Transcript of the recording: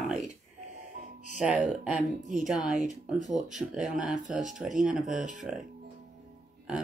So he died, unfortunately, on our first wedding anniversary.